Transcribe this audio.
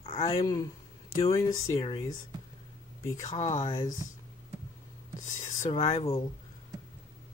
I'm doing a series because survival.